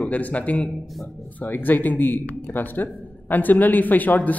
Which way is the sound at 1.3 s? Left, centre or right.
Left.